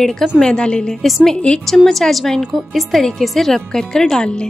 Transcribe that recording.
1.5 cup मैदा ले लें। इसमें 1 चम्मच अजवाइन को इस तरीके से रब कर कर डाल लें।